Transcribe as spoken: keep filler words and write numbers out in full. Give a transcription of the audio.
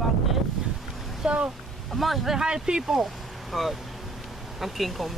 About this. So, I must say hi to people. Hi. I'm King Kong.